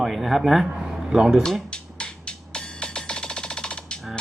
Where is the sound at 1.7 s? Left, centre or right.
Centre.